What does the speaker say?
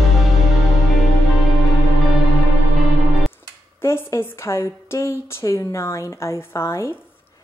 This is code D2905.